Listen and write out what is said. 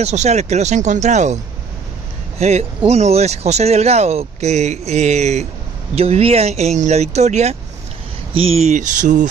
Sociales que los he encontrado. Uno es José Delgado, que yo vivía en La Victoria y su